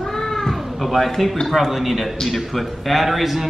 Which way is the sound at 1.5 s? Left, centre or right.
Centre.